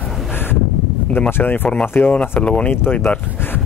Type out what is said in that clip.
Demasiada información, hacerlo bonito y tal.